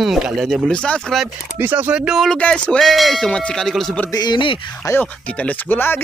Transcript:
Kalian yang belum subscribe, di subscribe dulu guys. Weh, semangat sekali kalau seperti ini. Ayo kita let's go lagi.